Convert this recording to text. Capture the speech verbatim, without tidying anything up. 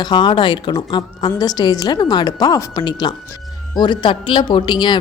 ஹார்டாக இருக்கணும். அப் அந்த ஸ்டேஜில் நம்ம அடுப்பை ஆஃப் பண்ணிக்கலாம். ஒரு தட்டில் போட்டிங்க.